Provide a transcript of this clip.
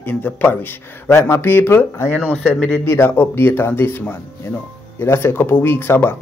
In the parish. Right, my people? And you know, said me did an update on this, man. You know, that's a couple weeks back.